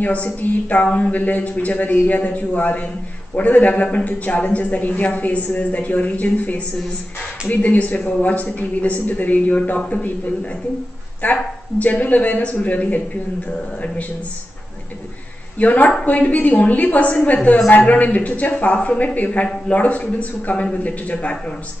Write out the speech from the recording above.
Your city, town, village, whichever area that you are in, what are the developmental challenges that India faces, that your region faces. Read the newspaper, watch the TV, listen to the radio, talk to people. I think that general awareness will really help you in the admissions interview. You're not going to be the only person with a background in literature, far from it. We've had a lot of students who come in with literature backgrounds.